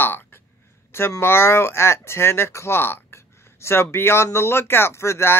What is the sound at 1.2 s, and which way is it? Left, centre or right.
Speech, left.